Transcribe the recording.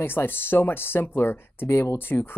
Makes life so much simpler to be able to